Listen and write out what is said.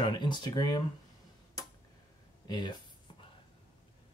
On Instagram. If